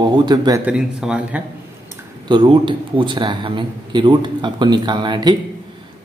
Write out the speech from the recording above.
बहुत बेहतरीन सवाल है। तो रूट पूछ रहा है हमें कि रूट आपको निकालना है, ठीक।